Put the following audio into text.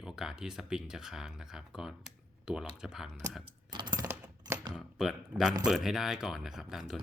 โอกาสที่สปริงจะค้างนะครับ ก็ตัวล็อกจะพังนะครับ ก็เปิดดันเปิดให้ได้ก่อนนะครับ ดันตัว